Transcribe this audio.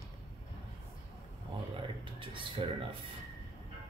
All right, which is fair enough.